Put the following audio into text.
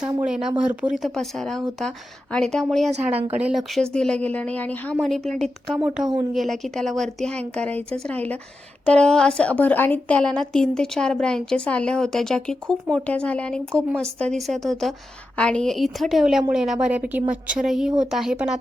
त्यामुळे ना भरपूर इथं पसारा होता आणि त्यामुळे या झाडांकडे लक्षच दिलं गेलं नाही. आणि हा मनी प्लांट इतका मोठा होऊन गेला की त्याला वरती हँग करायचंच राहिलं. तर असं आणि त्याला ना 3 ते 4 ब्रँचेस आल्या होत्या, ज्या की खूप मोठ्या झाल्या आणि खूप मस्त दिसत होतं. आणि इथं ठेवल्यामुळे ना बऱ्यापैकी मच्छरही होत आहे, पण.